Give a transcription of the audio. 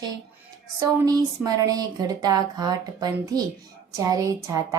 સૌની સ્મરણે ઘડતા ઘાટ પંથી જ્યારે જાતા.